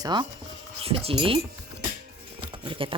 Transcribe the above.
그래서 휴지 이렇게 딱.